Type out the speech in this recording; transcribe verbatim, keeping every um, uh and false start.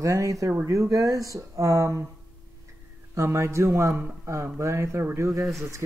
Without any further ado, guys, um, um, I do, um, um, without any further ado, guys, let's get